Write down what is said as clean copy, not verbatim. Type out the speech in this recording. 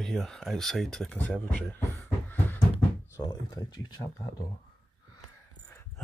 Here outside to the conservatory. So you tap that door.